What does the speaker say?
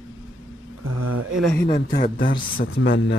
إلى هنا انتهى الدرس. أتمنى.